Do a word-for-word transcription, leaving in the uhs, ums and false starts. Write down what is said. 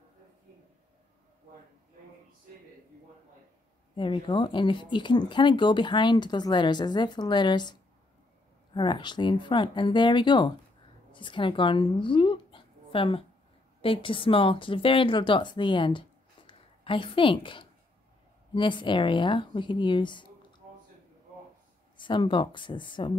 There we go. And if you can kind of go behind those letters as if the letters are actually in front. And there we go. It's just kind of gone from big to small to the very little dots at the end. I think in this area we could use some boxes. So I'm